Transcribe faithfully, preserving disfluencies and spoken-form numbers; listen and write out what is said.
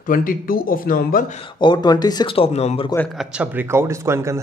Twenty two of November और twenty six of November को एक अच्छा ब्रेकआउट इस कॉइन के अंदर।